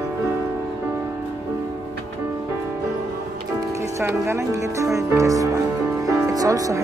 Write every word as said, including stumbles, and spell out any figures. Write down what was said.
Okay, so I'm gonna get her this one. It's also